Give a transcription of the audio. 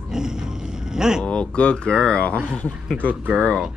Oh, good girl. Good girl.